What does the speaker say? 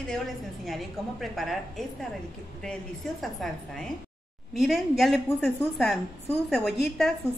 Video les enseñaré cómo preparar esta deliciosa salsa, ¿eh? Miren, ya le puse su cebollita, su